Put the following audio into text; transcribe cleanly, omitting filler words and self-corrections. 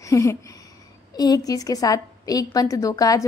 एक चीज़ के साथ एक पंथ दो काज।